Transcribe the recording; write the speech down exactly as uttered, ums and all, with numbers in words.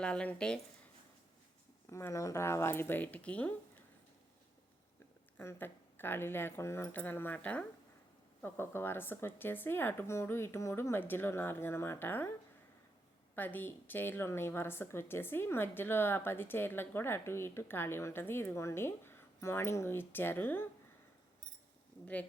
వెళ్ళాలంటే మనం రావాలి బయటికి, అంత ఖాళీ లేకుండా ఉంటుంది అనమాట. ఒక్కొక్క వరుసకు వచ్చేసి అటు మూడు ఇటు మూడు మధ్యలో నాలుగు అనమాట. పది చైర్లు ఉన్నాయి వరుసకు వచ్చేసి, మధ్యలో ఆ పది చైర్లకు కూడా అటు ఇటు ఖాళీ ఉంటుంది. ఇదిగోండి మార్నింగ్ ఇచ్చారు బ్రేక్.